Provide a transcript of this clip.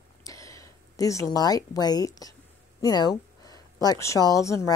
These lightweight, you know, like shawls and